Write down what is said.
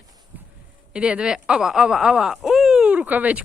Іди, диви, оба, оба, оба. У, рукавичку.